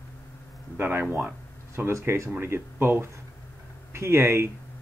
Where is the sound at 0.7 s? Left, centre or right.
Right.